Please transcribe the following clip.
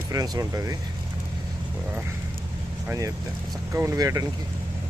Difference ఉంటుంది అని చెప్తే చక్కగా ఉండి వేయడానికి.